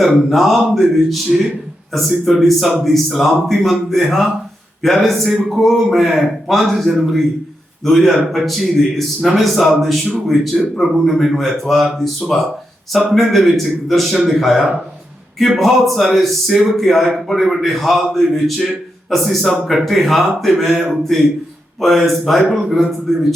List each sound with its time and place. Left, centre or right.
0.0 s speech: centre